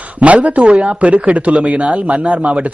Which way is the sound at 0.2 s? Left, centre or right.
Right.